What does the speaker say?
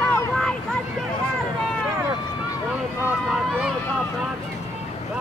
White, let's get it out of there! You're on the top, Matt. You're on the top, Matt.